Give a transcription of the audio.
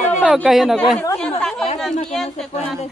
Oh, cayendo, pues. En ambiente.